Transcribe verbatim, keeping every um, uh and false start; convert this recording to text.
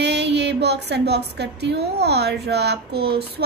ये box unbox करती हूँ और आपको।